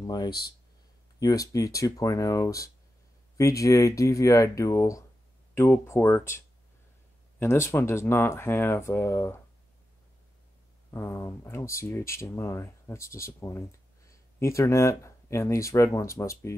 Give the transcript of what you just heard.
Mice, USB 2.0s, VGA, DVI dual, dual port, and this one does not have, I don't see HDMI. That's disappointing. Ethernet, and these red ones must be